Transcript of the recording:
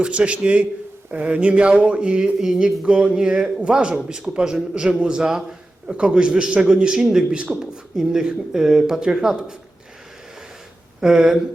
Wcześniej nie miało i nikt go nie uważał, biskupa Rzymu, za kogoś wyższego niż innych biskupów, innych patriarchatów.